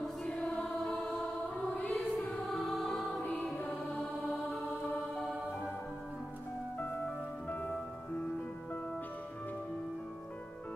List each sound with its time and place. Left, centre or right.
0.0 s choir: centre
2.0 s music: centre
3.5 s music: left
6.8 s music: left